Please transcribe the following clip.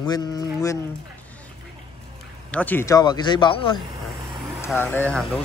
Nguyên nó chỉ cho vào cái giấy bóng thôi. Hàng đây là hàng đấu.